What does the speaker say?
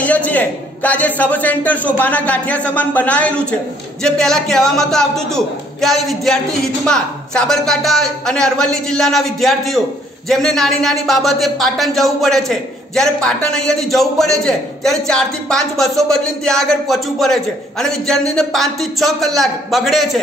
કહીએ છીએ કે આજે સબ સેન્ટર શોભાના ગાંઠિયા સમાન બનાવેલું છે. જે પહેલાં કહેવામાં તો આવતું હતું કે આ વિદ્યાર્થી હિતમાં સાબરકાંઠા અને અરવલ્લી જિલ્લાના વિદ્યાર્થીઓ જેમને નાની નાની બાબતે પાટણ જવું પડે છે, જ્યારે પાટણ અહીંયાથી જવું પડે છે ત્યારે 4થી 5 બસો બદલીને ત્યાં આગળ પહોંચવું પડે છે અને વિદ્યાર્થીને 5થી 6 કલાક બગડે છે.